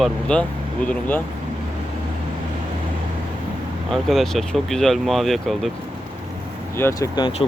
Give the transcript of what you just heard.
Var burada bu durumda. Arkadaşlar, çok güzel mavi yakaladık. Gerçekten çok.